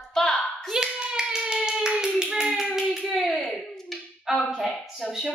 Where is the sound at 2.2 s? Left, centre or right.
Centre.